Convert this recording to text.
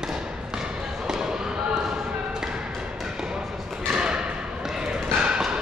She wants us to be like there.